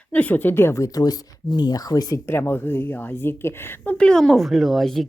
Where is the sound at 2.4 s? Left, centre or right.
Left.